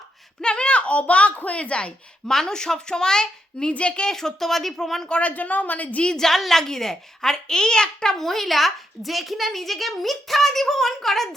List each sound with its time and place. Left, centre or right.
0.4 s a child's voice: left
2.2 s a child's voice: centre
3.7 s speech: left
4.0 s a child's voice: centre
5.0 s speech: left
5.3 s a woman's voice: left
6.1 s a child's voice: centre
8.2 s a child's voice: centre